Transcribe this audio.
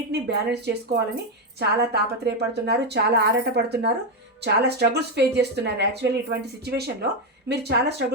Balance చేసుకోవాలని చాలా తాపత్రయపడుతున్నారు, చాలా ఆరాటపడుతున్నారు, చాలా స్ట్రగుల్స్ ఫేస్ చేస్తున్నారు. యాక్చువల్లీ ఇటువంటి సిచ్యువేషన్లో మీరు చాలా స్ట్రగుల్.